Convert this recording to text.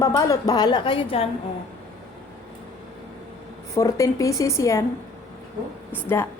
Babalot, bahala kayo dyan. Oh. 14 pieces yan. Isda.